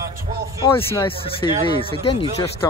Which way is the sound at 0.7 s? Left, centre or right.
Centre.